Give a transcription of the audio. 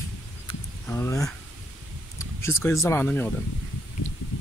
Ale wszystko jest zalane miodem.